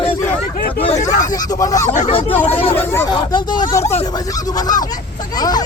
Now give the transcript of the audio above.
Hotel ते करतात.